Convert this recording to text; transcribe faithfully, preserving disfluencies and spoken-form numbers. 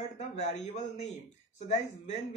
The variable name. So guys, when